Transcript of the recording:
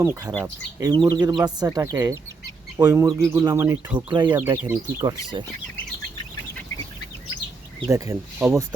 খারাপ। এই মুরগির বাচ্চাটাকে ওই মুরগিগুলা মানে ঠোকরাইয়া দেখেন কি করছে, দেখেন অবস্থা।